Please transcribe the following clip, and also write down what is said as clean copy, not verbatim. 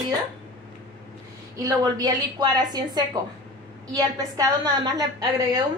Y lo volví a licuar así en seco. Y al pescado nada más le agregué un